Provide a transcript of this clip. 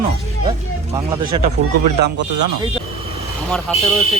বাংলাদেশে একটা ফুলকপির দাম কত জানো? আমার হাতে রয়েছে।